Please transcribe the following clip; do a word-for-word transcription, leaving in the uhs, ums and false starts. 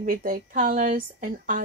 With their colors, and I